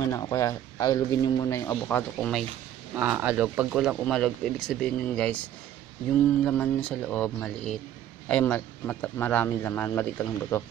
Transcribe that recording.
Muna, o kaya alugin nyo muna yung avocado kung may maaalog. Pag walang umalog, ibig sabihin yun guys, yung laman niya sa loob maliit. Ay, maraming laman, maliit lang yung buto.